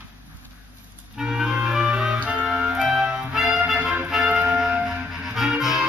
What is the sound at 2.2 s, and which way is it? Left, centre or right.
Music, right.